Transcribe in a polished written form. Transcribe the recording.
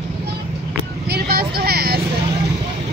मेरे पास तो है ऐसे।